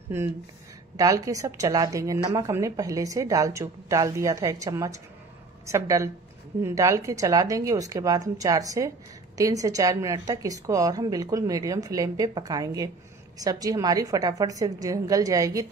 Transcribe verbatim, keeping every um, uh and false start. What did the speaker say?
डाल के सब चला देंगे। नमक हमने पहले से डाल चुक डाल दिया था एक चम्मच। सब डाल डाल के चला देंगे। उसके बाद हम चार से तीन से चार मिनट तक इसको और हम बिल्कुल मीडियम फ्लेम पे पकाएंगे। सब्जी हमारी फटाफट से गल जाएगी।